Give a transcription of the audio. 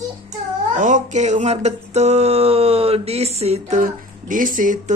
Oke, Umar betul. Di situ, di situ.